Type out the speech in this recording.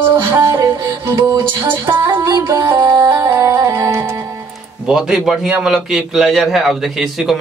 तोहर बुझतानी बा। बहुत ही बढ़िया मतलब कि इक्वलाइजर है। अब देखिए इसी को।